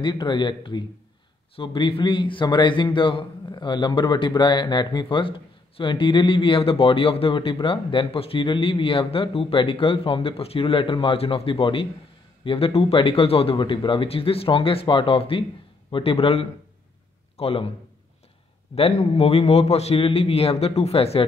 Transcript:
The trajectory. So briefly summarizing the lumbar vertebra anatomy first. So anteriorly we have the body of the vertebra, then posteriorly we have the two pedicles from the posterolateral margin of the body. We have the two pedicles of the vertebra, which is the strongest part of the vertebral column. Then moving more posteriorly, we have the two facets.